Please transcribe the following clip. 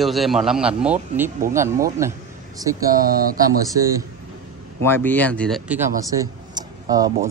M5001, NIP 4001 này, xích KMC, YBN gì đấy, kích KMC. Bộ.